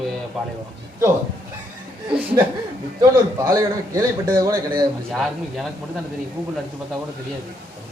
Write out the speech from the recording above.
பாலைவனம். மித்தோன்னு ஒரு பாலைவனம் கேள்விப்பட்டதை கூட கிடையாது. அது யாருக்குமே, எனக்கு மட்டும் தானே தெரியும். கூகுள் அடிச்சு பார்த்தா கூட தெரியாது.